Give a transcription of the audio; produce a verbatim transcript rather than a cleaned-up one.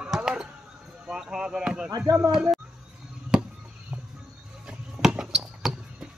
बराबर, हाँ बराबर। आजा मार।